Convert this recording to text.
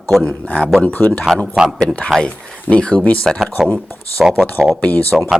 กลบนพื้นฐานของความเป็นไทย นี่คือวิสัยทัศน์ของสปทปี